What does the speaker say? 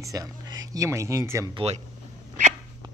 Handsome. You're my handsome boy.